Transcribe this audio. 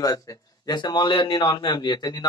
से। जैसे मान लीजिए 99 हम लिए थे, 99।